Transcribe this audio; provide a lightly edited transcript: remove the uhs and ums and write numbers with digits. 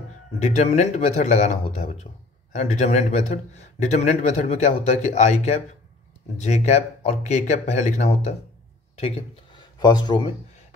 Determinant method लगाना होता है बच्चों, है ना। डिटर्मिनेंट मेथड में क्या होता है कि आई कैप, जे कैप और के कैप पहले लिखना होता है, ठीक है, फर्स्ट रो में।